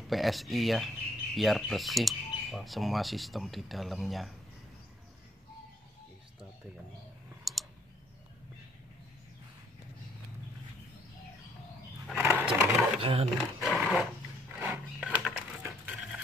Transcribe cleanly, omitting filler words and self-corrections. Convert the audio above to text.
PSI ya, biar bersih semua sistem di dalamnya. Kan.